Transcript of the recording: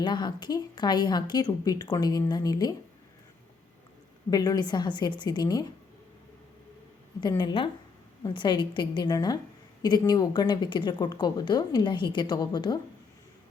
ಹಾಕಿ, ಕಾಯಿ ಹಾಕಿ ರುಬ್ಬಿಟ್ಕೊಂಡಿದ್ದೀನಿ ನಾನಿಲ್ಲಿ. ಬೆಳ್ಳುಳ್ಳಿ ಸಹ ಸೇರಿಸಿದ್ದೀನಿ. ಇದನ್ನೆಲ್ಲ ಒಂದು ಸೈಡಿಗೆ ತೆಗೆದಿಡೋಣ. ಇದಕ್ಕೆ ನೀವು ಒಗ್ಗರಣೆ ಬೇಕಿದ್ದರೆ ಕೊಟ್ಕೋಬೋದು, ಇಲ್ಲ ಹೀಗೆ ತೊಗೋಬೋದು.